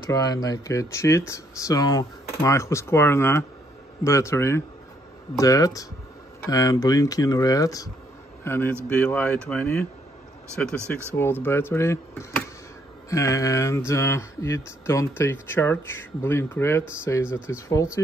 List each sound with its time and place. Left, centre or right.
0.1 s speech: centre